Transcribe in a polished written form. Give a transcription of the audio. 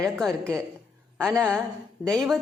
வழக்கம் இருக்கு. ஆனால் தெய்வ